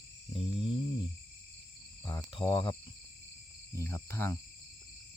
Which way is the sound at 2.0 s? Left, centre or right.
Centre.